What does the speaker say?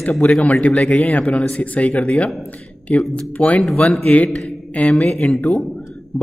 इसका पूरे का मल्टीप्लाई करिए, यहाँ पे उन्होंने सही कर दिया कि 0.18 MA into